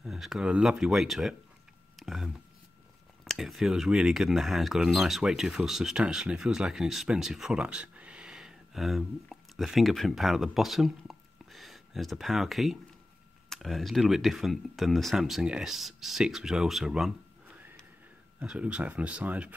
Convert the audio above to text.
It's got a lovely weight to it. It feels really good in the hand. It's got a nice weight to it. It feels substantial and it feels like an expensive product. The fingerprint pad at the bottom. There's the power key. It's a little bit different than the Samsung S6, which I also run. That's what it looks like from the side.